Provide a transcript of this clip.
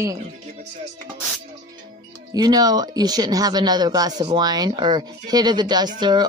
You know you shouldn't have another glass of wine or hit of the duster.